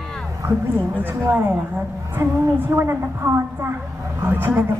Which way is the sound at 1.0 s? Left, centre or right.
Right.